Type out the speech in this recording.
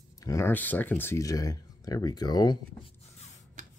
And our second CJ. There we go.